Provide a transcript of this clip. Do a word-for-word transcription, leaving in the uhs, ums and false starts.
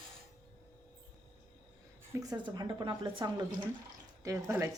मिक्सरचं भांडं पण आपलं चांगलं धुवून ते घालायचं.